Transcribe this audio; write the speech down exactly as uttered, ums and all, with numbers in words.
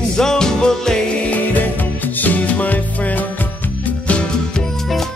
Of a lady, she's my friend.